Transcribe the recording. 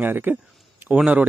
இருக்குது. ஓனரோட.